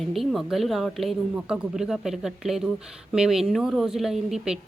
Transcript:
మొగ్గలు రావట్లేదు, మొక్క గుబురుగా పెరగట్లేదు, మేము ఎన్నో రోజులైంది పెట్టి.